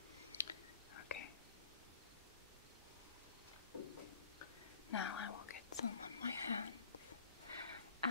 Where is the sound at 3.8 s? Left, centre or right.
Left.